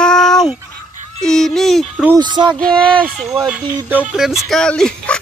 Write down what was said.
Wow, ini rusa guys. Wadidaw, keren sekali.